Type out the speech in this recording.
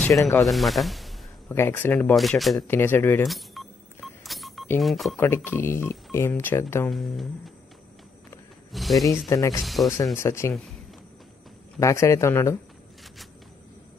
చేయడం కాదనమాట. ఒక excellent body shot అయితే తినేసాడు వీడు. ఇంకొకటికి ఏం చేద్దాం? Where is the next person searching? Back side అయితే ఉన్నాడు.